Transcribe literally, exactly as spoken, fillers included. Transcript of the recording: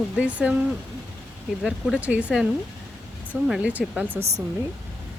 ఉద్దేశం ఇదివరకు కూడా చేశాను, సో మళ్ళీ చెప్పాల్సి వస్తుంది.